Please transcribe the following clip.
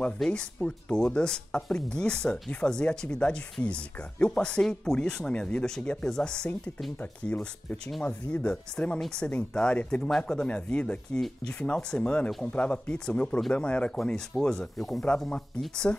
Uma vez por todas a preguiça de fazer atividade física. Eu passei por isso na minha vida, eu cheguei a pesar 130 quilos, eu tinha uma vida extremamente sedentária. Teve uma época da minha vida que de final de semana eu comprava pizza, o meu programa era com a minha esposa, eu comprava uma pizza.